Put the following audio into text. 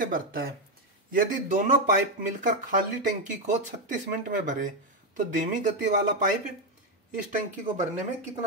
से भरता है। यदि दोनों पाइप मिलकर खाली टंकी को 36 मिनट में भरे तो धीमी गति वाला पाइप इस टंकी को भरने में कितना।